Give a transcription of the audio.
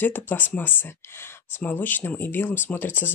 Цвета пластмассы с молочным и белым смотрится.